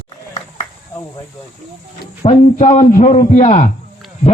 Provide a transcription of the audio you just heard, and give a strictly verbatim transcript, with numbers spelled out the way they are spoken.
પંચાવનસો રૂપિયા.